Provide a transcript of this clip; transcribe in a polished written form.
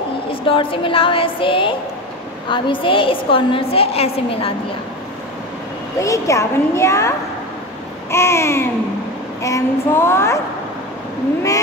इस डॉट से मिलाओ ऐसे। अब इसे इस कॉर्नर से ऐसे मिला दिया, तो ये क्या बन गया? M। M for.